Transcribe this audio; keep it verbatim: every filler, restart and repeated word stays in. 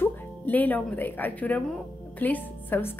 ሌላው የምጠይቃችሁ ደግሞ please.